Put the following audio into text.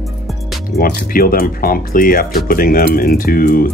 You want to peel them promptly after putting them into